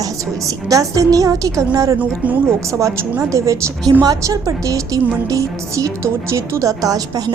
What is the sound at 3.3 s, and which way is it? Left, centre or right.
A woman's voice, right.